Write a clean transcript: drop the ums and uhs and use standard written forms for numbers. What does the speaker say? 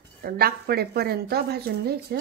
तर डाग पडेपर्यंत भाजून घ्यायचं.